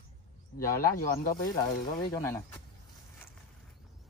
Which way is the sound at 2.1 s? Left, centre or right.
Centre.